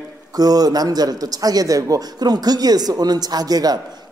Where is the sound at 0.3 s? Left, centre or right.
Right.